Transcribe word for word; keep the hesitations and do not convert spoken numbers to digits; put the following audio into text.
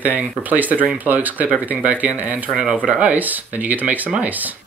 Replace the drain plugs, clip everything back in, and turn it over to ice. Then you get to make some ice.